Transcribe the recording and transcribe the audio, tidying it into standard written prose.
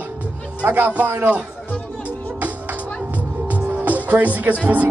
I got vinyl. Crazy gets busy.